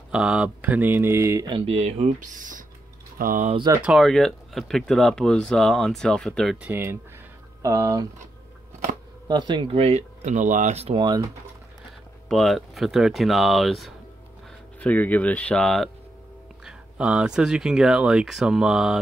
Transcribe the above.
Panini NBA Hoops. It was at Target. I picked it up. It was on sale for $13. Nothing great in the last one, but for $13, figure give it a shot. It says you can get like some